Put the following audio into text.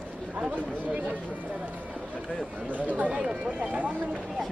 Arabanın içine geçti. Yok, boş ver. Onunla birlikte gel.